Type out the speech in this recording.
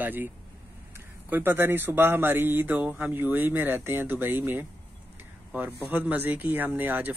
जी कोई पता नहीं सुबह हमारी ईद हो। हम यूएई में रहते हैं, दुबई में, और बहुत मज़े की हमने आज।